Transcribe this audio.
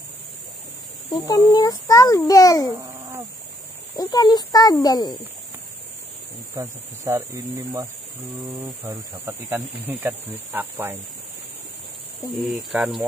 Ikan stodel. Ikan stodel. Ikan sebesar ini Mas Bro, baru dapat ikan ini. Ikan jenis apa ini? Ikan.